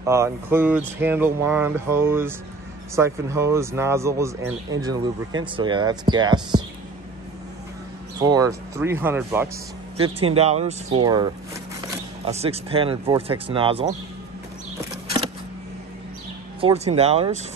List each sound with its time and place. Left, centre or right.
0.0 s speech: centre
8.2 s speech: centre
12.3 s speech: centre
16.6 s speech: centre